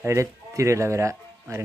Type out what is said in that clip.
അതിലെത്തിരില്ല വരാ.